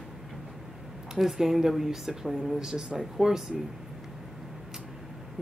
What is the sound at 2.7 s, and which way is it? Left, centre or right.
Speech, right.